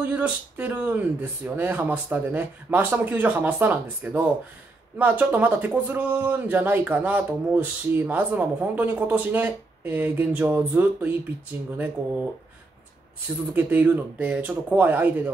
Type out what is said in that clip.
許してるんですよね、ハマスタでね。まあ明日も球場ハマスタなんですけど、まあちょっとまた手こずるんじゃないかなと思うし、まあ東も本当に今年ね、現状ずっといいピッチングね、こう、し続けているので、ちょっと怖い相手では。